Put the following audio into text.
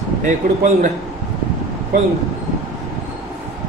ஏய் கொடு, போதும் கூட, போதும்.